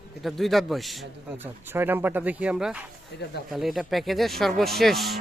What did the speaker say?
এটা দুই দাঁত বয়স। আচ্ছা, 6 নাম্বারটা দেখি আমরা। তাহলে এটা প্যাকেজের সর্বশেষ।